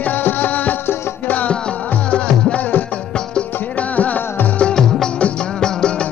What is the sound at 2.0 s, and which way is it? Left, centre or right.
Music, left.